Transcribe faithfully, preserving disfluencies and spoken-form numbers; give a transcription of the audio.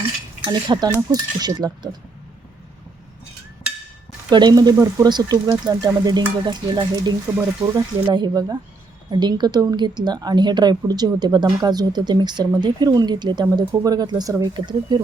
आणि खाताना खुसखुशीत लागतात. कढईमध्ये भरपूर असं तूप घातलं आणि त्यामध्ये डिंक घातलेला आहे. डिंक भरपूर घातलेला आहे बघा. डिंक तळून घेतलं आणि हे ड्रायफ्रूट जे होते, बदाम काजू होते, ते मिक्सरमध्ये फिरवून घेतले. त्यामध्ये खोबरं घातलं, सर्व एकत्र फिरवून.